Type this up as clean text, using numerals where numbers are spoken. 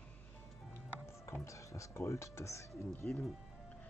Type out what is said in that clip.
Jetzt kommt das Gold, das in jedem